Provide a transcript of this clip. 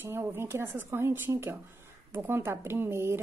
Eu vou vir aqui nessas correntinhas aqui, ó. Vou contar a primeira.